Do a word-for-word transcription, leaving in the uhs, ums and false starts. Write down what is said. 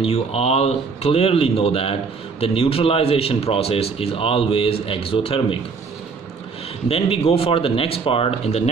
You all clearly know that the neutralization process is always exothermic. Then we go for the next part. In the